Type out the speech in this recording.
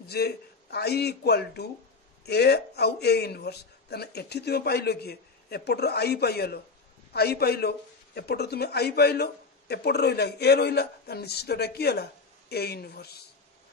ଯେ I equal to ଏ ଆଉ ଏ inverse. ତାହେଲେ ଏଠି ତୁମେ ପାଇଲ କିଏ? ଏପଟର I ପାଇଗଲ, I ପାଇଲ, ଏପଟର ତୁମେ I ପାଇଲ, ଏପଟ ରହିଲା ଏ ରହିଲା। ତାହେଲେ ନିଶ୍ଚିତ ଏଟା କିଏ ହେଲା? ଏ ଇନଭର୍ସ।